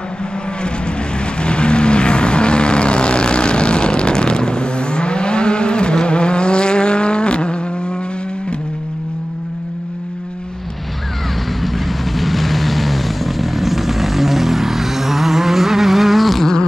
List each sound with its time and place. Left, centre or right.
1.4 s vehicle: left
11.6 s vehicle: centre